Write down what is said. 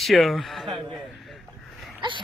Sure.